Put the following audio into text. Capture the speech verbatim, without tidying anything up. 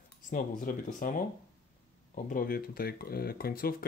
Znowu zrobię to samo. Obrobię tutaj końcówkę.